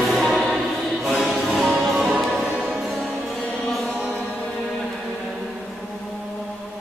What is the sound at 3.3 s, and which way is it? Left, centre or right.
Music, centre.